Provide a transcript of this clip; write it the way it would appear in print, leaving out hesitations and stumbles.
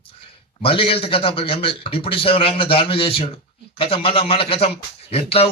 మళ్ళీ వెళ్తే కథ డిప్యూటీ సీఎం రాగానే దాని మీద వేసాడు కథ. మళ్ళీ కథ ఎట్లా.